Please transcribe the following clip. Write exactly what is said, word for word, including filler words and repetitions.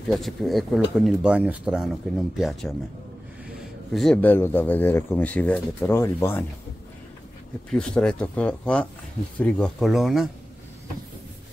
Piace più, è quello con il bagno strano che non piace a me. Così è bello da vedere come si vede, però il bagno è più stretto qua, qua il frigo a colonna.